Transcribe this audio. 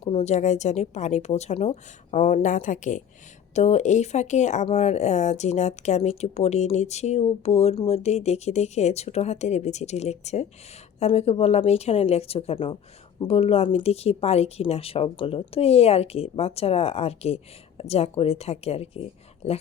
কোনো জায়গায় যেন পানি পৌঁছানো না থাকে। তো এই ফাঁকে আমার জিনাতকে আমি একটু পড়িয়ে নিচ্ছি। ও বইয়ের মধ্যেই দেখে দেখে ছোটো হাতের এবিসিডি লিখছে। আমি ওকে বললাম, এইখানে লেখছো কেন? বলল, আমি দেখি পারি কি না সবগুলো। তো এই আর কি, বাচ্চারা আর কি যা করে থাকে আর কি।